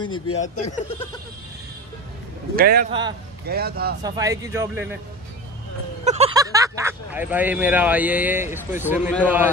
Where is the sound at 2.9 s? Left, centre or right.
Centre.